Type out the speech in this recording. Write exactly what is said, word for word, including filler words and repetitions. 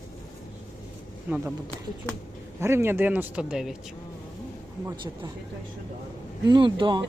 Надо буде. Гривня дев'яносто дев'ять. Бачите? Ну да.